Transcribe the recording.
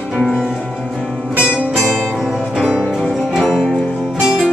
(no speech)